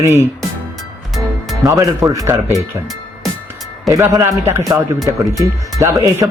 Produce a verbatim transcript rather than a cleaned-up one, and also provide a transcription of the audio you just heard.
তিনি নোবেল পুরস্কার পেয়েছেন। এ ব্যাপারে আমি তাকে সহযোগিতা করেছি। এইসব।